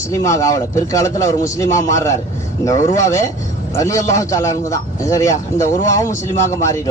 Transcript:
முஸ்லீமாக ஆகல, பிற்காலத்தில் அவர் முஸ்லீமாக மாறுறாரு. இந்த உருவாவே ரலியல்லாஹு தஆலா தான், சரியா? இந்த உருவாவும் முஸ்லீமாக மாறிடுவார்.